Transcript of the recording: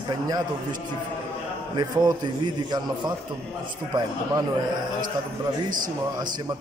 Impegnato, ho visto le foto, i video che hanno fatto, stupendo. Manu è stato bravissimo assieme a